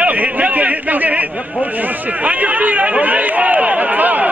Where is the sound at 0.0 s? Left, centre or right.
Right.